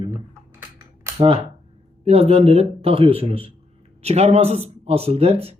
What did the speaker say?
Heh. Biraz döndürüp takıyorsunuz. Çıkarması asıl dert.